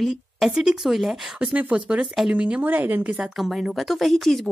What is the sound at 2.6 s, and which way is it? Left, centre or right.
Speech, right.